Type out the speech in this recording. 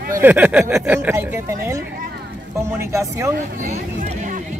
Bueno, en esta cuestión hay que tener comunicación y